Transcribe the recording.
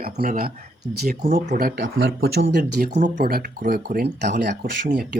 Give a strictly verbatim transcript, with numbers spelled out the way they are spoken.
আপনারা যে কোনো প্রোডাক্ট, আপনার পছন্দের যে কোনো প্রোডাক্ট ক্রয় করেন, তাহলে আকর্ষণীয় একটি।